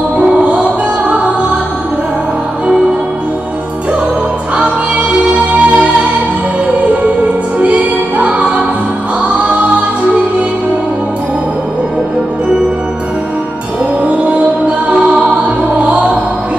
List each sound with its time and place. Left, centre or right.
0.2 s music: right
4.6 s music: right
7.6 s music: right
14.0 s music: right